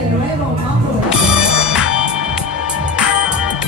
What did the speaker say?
Nuevo Mambo.